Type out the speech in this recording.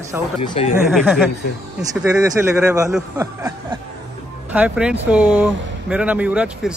South जैसा ही है देखते हैं। इसके तेरे जैसे लग रहे हैं बालू। हाय फ्रेंड्स, तो मेरा नाम युवराज, फिर।